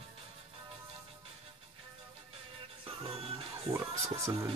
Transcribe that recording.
Who else wasn't in